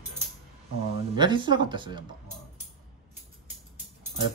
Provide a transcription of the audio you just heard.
あー、でもやりづらかったですよ、やっぱ。やっ